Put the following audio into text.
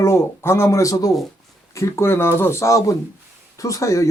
광화문에서도 길거리에 나와서 싸워본 투사예요.